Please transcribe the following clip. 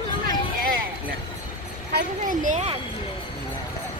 खाइ ने।